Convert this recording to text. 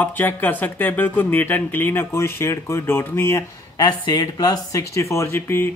आप चेक कर सकते हैं, बिल्कुल neat and clean है, कोई शेड कोई डॉट नहीं है। S8 plus 64 GB।